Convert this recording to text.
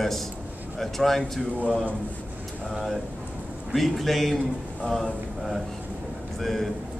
U.S., trying to reclaim the